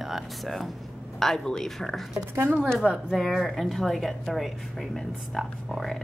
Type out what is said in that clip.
That, so I believe her. It's gonna live up there until I get the right frame and stuff for it.